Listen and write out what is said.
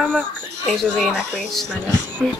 És az éneklés nagyon.